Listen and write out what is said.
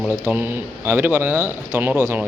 നമ്മൾ അവർ പറഞ്ഞ 90 ദിവസമാണ്.